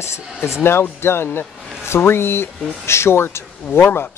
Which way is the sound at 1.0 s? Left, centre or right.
Left.